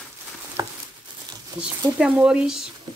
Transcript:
Desculpe, amores.